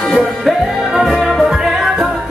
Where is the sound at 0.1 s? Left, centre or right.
Centre.